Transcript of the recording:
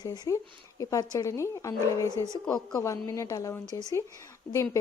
ఈ పచ్చడిని అందులో వేసేసి ఒక్క 1 మినిట్ అలా ఉంచేసి దింపే.